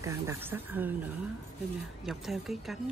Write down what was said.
Càng đặc sắc hơn nữa. Đây nè, dọc theo cái cánh.